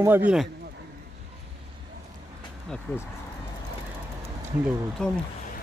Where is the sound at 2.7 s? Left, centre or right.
Centre.